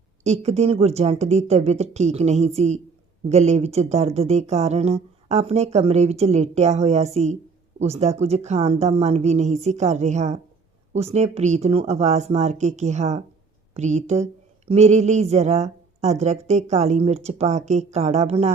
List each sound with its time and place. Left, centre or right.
0.3 s speech: right